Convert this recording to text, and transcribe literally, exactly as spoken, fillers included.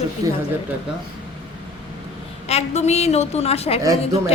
হাজার টাকা। একদমই নতুন আসা, এখন কিন্তু। একদম।